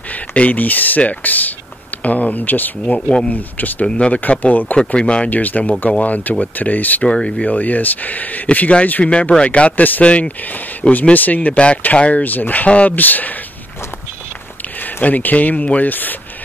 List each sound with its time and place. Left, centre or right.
0.3 s speech: left
4.7 s speech: left
5.3 s speech: left
7.1 s speech: left
7.4 s speech: left
10.0 s speech: left
11.1 s speech: left
11.5 s speech: left
15.0 s speech: left
15.8 s speech: left